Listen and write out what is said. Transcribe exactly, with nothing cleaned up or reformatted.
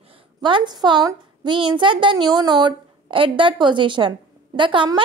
Once found, we insert the new node at that position. The combined